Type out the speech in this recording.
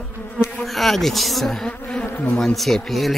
A, deci să nu mă înțepi ele.